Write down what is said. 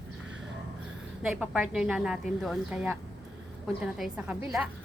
Na ipapartner na natin doon. Kaya punta na tayo sa kabila.